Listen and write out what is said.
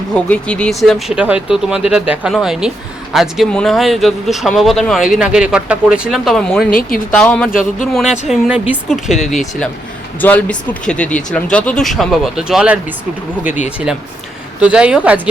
ভোগে কী দিয়েছিলাম সেটা হয়তো তোমাদের আর দেখানো হয়নি। আজকে মনে হয় যতদূর সম্ভবত আমি অনেকদিন আগে রেকর্ডটা করেছিলাম, তো আমার মনে নেই, কিন্তু তাও আমার যতদূর মনে আছে আমি মনে হয় বিস্কুট খেতে দিয়েছিলাম, জল বিস্কুট খেতে দিয়েছিলাম যতদূর সম্ভবত, জল আর বিস্কুট ভোগে দিয়েছিলাম। তো যাই হোক, আজকে।